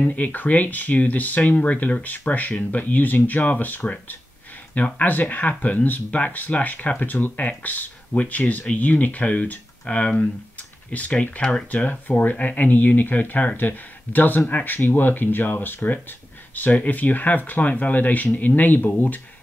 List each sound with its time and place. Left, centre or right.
0.0 s speech: left
4.9 s speech: left